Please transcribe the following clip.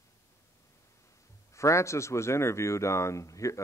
Francis was interviewed on